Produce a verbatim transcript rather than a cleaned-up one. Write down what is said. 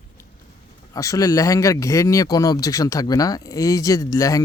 আসলে লেহেঙ্গার ঘের নিয়ে কোনো অবজেকশন থাকবে না। এই যে লেহেঙ্গা।